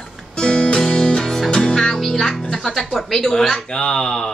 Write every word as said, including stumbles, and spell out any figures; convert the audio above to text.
สามสิบห้าวิละจะเขาจะกดไม่ดูละ ก็